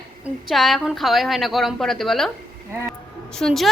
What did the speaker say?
চা এখন খাওয়াই হয় না গরম পড়াতে, বলো। শুনছো?